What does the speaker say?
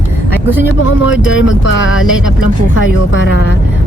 Ay, gusto niyo pong umorder, magpa-line up lang po kayo para